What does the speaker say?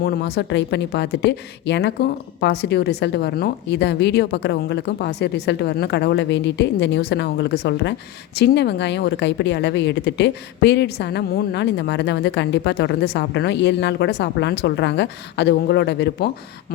3 மாதம் ட்ரை பண்ணி பார்த்துட்டு எனக்கும் பாசிட்டிவ் ரிசல்ட் வரணும், இதை வீடியோ பார்க்குற உங்களுக்கும் பாசிட்டிவ் ரிசல்ட் வரணும் கடவுளை வேண்டிட்டு இந்த நியூஸை நான் உங்களுக்கு சொல்கிறேன். சின்ன வெங்காயம் ஒரு கைப்பிடி அளவு எடுத்துகிட்டு பீரியட்ஸ் ஆன 3 நாள் இந்த மருந்தை வந்து கண்டிப்பாக தொடர்ந்து சாப்பிடணும். 7 நாள் கூட சாப்பிட்லான்னு சொல்கிறாங்க, அது உங்களோட விருப்பம்.